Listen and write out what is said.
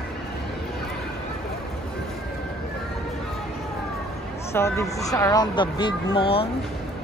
So this is around the big mall.